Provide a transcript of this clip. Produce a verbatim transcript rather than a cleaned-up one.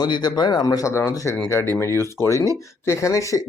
দিতে পারেন। আমরা সাধারণত সেদিনকার ডিমের ইউজ করিনি। তো এখানে সে।